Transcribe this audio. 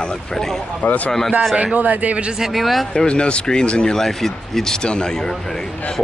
Look pretty. Well, that's what I meant to say. That angle that David just hit me with? There was no screens in your life, you'd still know you were pretty.